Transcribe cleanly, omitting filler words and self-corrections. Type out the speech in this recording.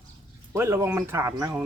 เฮ้ยระวังมันขาดนะของ